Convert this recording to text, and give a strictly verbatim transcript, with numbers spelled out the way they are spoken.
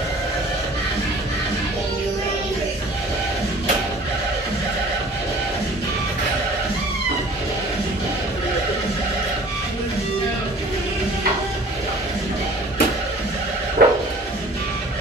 (no speech)